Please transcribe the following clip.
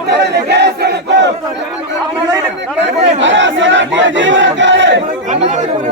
കേസെടുക്കും.